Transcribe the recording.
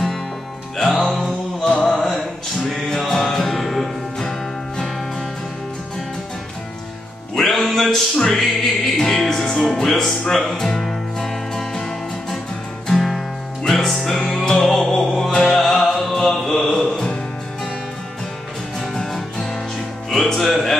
Down the lime tree I heard. When the trees is a whispering, whispering low that I love her. She puts her hand.